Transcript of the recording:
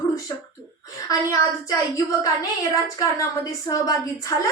घडू शकतो. आणि आजच्या युवकाने राजकारणामध्ये सहभागी झालं.